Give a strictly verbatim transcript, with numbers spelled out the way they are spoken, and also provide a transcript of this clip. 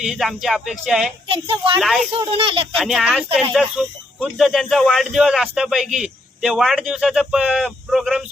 हीच आमची अपेक्षा आहे. त्यांचं वाढदिवस सोडून आलं. आणि आज त्यांचा सु- खुद्द त्यांचा वाढदिवस असतापैकी ते वाढदिवसाचा प्रोग्राम.